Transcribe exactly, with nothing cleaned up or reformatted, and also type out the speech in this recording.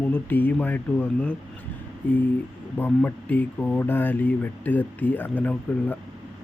മൂന്ന് ടീമായിട്ട് വന്ന് ഈ മമ്മട്ടി, കോടാലി, വെട്ടുകത്തി അങ്ങനെയൊക്കെയുള്ള.